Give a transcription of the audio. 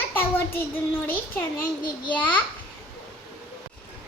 ತಗೋತಿದ್ದು ನೋಡಿ, ಚೆನ್ನಾಗಿದ್ಯಾ?